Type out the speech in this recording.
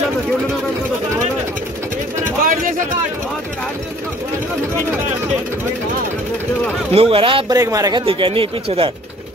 नु करा ब्रेक मारेगा, दिखे नहीं पीछे तक।